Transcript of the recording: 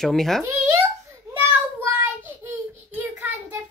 Show me how. Do you know why you can?